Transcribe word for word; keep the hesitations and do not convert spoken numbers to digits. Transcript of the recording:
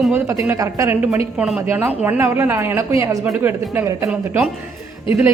போது பார்த்தீங்கன்னா கரெக்டாக ரெண்டு மணிக்கு போனோம் மத்தியானம். ஒன் ஹவரில் நான் எனக்கும் என் ஹஸ்பண்டுக்கும் எடுத்துகிட்டு நாங்கள் ரிட்டன் வந்துட்டோம். இதில்.